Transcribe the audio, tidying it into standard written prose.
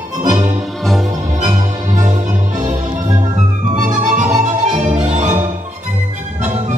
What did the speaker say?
(no speech)